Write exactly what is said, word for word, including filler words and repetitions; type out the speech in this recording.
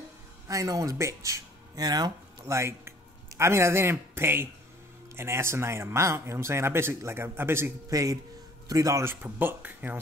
I ain't no one's bitch, you know? Like, I mean, I didn't pay an asinine amount, you know what I'm saying? I basically, like, I, I basically paid three dollars per book, you know what I'm